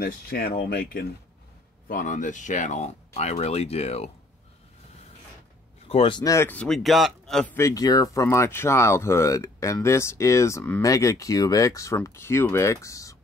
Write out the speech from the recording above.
This channel making fun on this channel. I really do. Of course, next we got a figure from my childhood, and this is Mega Cubix from Cubix.